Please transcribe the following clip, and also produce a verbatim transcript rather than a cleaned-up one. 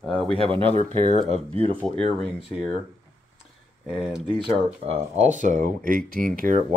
Uh, we have another pair of beautiful earrings here, and these are uh, also eighteen karat.